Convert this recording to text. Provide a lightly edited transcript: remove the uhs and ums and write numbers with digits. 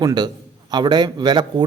ഉണ്ട്. അവിടെ വില.